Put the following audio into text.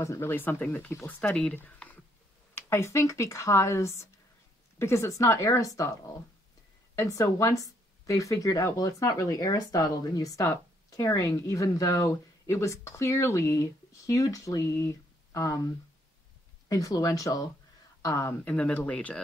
Wasn't really something that people studied. I think because it's not Aristotle. And so once they figured out, well, it's not really Aristotle, then you stop caring, even though it was clearly hugely influential in the Middle Ages.